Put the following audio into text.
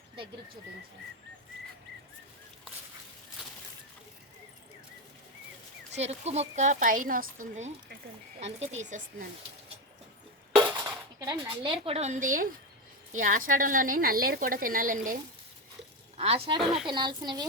దగ్గరికి చూపించాను. చెరుకు ముక్క పైన వస్తుంది, అందుకే తీసేస్తున్నాను. ఇక్కడ నల్లేరు కూడా ఉంది. ఈ ఆషాఢంలోనే నల్లేరు కూడా తినాలండి. ఆషాఢంలో తినాల్సినవి.